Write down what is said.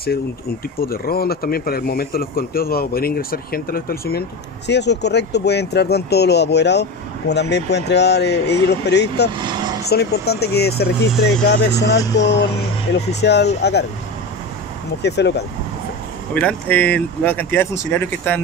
Hacer un tipo de rondas también para el momento de los conteos, ¿va a poder ingresar gente al establecimiento? Sí, eso es correcto, puede entrar tanto los apoderados como también puede entrar ir los periodistas. Solo importante que se registre cada personal con el oficial a cargo, como jefe local. Capitán, la cantidad de funcionarios que están